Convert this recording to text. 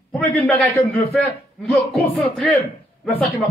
Premye grenn bagay ke m dwe fè, m dwe konsantre m nan sa ke m ap.